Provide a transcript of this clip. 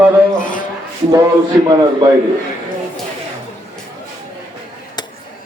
বল সীমানার বাইরে।